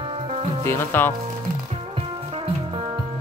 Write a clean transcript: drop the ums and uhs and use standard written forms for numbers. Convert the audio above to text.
Tiếng nó to.